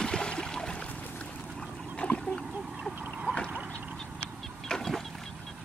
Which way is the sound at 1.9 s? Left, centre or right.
Centre.